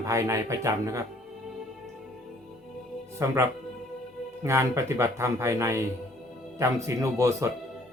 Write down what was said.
ภายในประจำนะครับ สำหรับ งานปฏิบัติธรรมภายใน จำศีลอุโบสถ